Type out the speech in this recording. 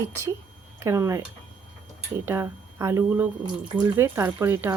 দিচ্ছি, কেননা এটা আলুগুলো গলবে, তারপর এটা।